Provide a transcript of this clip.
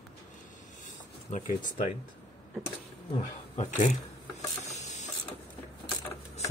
Okay, it's tight. Okay.